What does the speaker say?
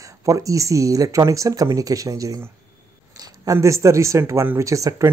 for ECE, Electronics and Communication Engineering. And this is the recent one, which is the